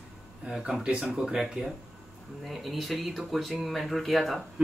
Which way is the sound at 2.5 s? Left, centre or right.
Centre.